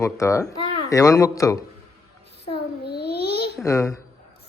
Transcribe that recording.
మొక్కుతావా? ఏమని మొక్కుతావు? స్వామి. ఆ.